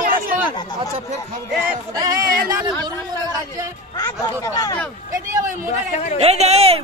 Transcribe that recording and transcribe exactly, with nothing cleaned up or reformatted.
আচ্ছা ফের খাবো। এই।